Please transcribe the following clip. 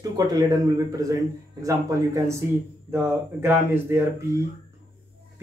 Two cotyledon will be present. Example, you can see the gram is there, P.